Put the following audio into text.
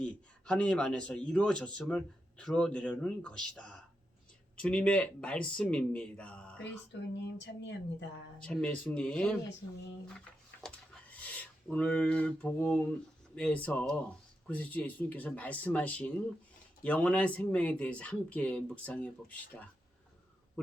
하느님 안에서 이루어졌음을 드러내려는 것이다. 주님의 말씀입니다. 그리스도님 찬미합니다. 참 예수님, 찬미 예수님. 오늘 복음에서 구세주 예수님께서 말씀하신 영원한 생명에 대해서 함께 묵상해 봅시다.